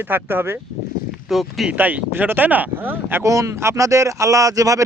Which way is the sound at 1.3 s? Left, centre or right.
Centre.